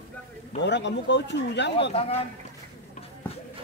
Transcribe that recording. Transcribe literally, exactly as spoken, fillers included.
Orang kamu kau cu, jangan. Tangan.